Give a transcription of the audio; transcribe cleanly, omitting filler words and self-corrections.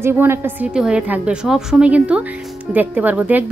জীবন একটা স্মৃতি হয়ে থাকবে, সব সময় কিন্তু দেখতে পারবো। দেখবে।